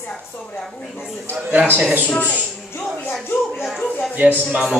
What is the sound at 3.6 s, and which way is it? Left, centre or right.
Speech, centre.